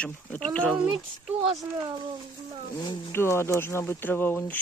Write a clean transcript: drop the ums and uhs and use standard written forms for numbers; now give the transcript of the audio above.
Эту Она траву. Уничтожена должна. Да, должна быть трава уничтожена.